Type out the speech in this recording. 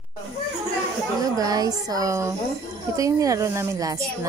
Hello guys, so ito yung nilaro namin last night.